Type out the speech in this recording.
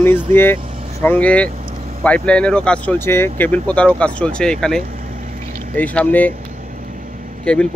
নিচ দিয়ে সঙ্গে পাইপলাইনেরও কাজ চলছে, কেবিল পোতারও কাজ চলছে এখানে। এই সামনে কেবিল।